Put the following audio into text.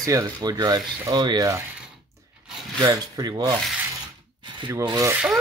See how this boy drives. Oh yeah. Drives pretty well. Pretty well.